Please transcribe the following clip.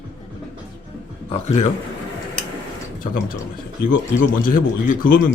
아, 그래요? 잠깐만, 잠깐만. 이거 먼저 해보고 이게 그거는.